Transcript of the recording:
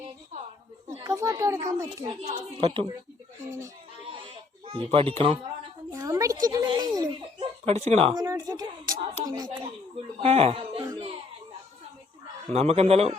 ഇപ്പൊ ഫോട്ടോ എടുക്കാൻ പറ്റുമോ? പറ്റും. അങ്ങനെ. ഈ പഠിക്കണം. ഞാൻ പഠിച്ചിട്ടുണ്ടെങ്കിലും. പഠിച്ചിക്കണോ? അങ്ങനെ പഠിച്ചിട്ട് എന്നൊക്കെ. ഏ, നമുക്കെന്തായാലും.